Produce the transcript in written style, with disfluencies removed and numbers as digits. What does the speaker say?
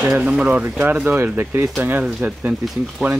Este es el número de Ricardo, el de Cristian es el 7540.